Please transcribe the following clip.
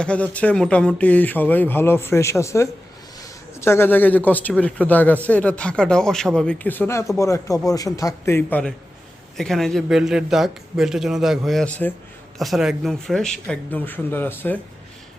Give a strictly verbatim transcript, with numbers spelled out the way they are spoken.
দেখা যাচ্ছে মোটামুটি সবাই ভালো ফ্রেশ আছে। জায়গায় জায়গায় যে কস্টিপের একটু দাগ আছে, এটা থাকাটা অস্বাভাবিক কিছু না, এত বড় একটা অপারেশন থাকতেই পারে। এখানে যে বেল্টের দাগ, বেল্টের জন্য দাগ হয়ে আছে, তাছাড়া একদম ফ্রেশ, একদম সুন্দর আছে।